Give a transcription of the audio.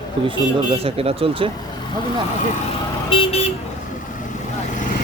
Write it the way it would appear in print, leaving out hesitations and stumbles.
খুবই সুন্দর বেচা কেনা চলছে।